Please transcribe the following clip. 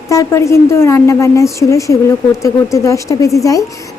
তারপরে কিন্তু রান্না বান্না ছিল, সেগুলো করতে করতে 10টা বেজে যায়।